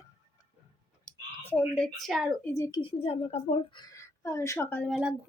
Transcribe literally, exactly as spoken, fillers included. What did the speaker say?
Phone দেখছে। আর এই যে কিছু জামা কাপড় সকালবেলা।